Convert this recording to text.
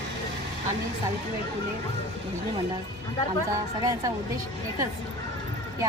आम्ही सावित्रीबाई फुले भजनी मंडळ, आमचा सगळ्यांचा उद्देश एकच की.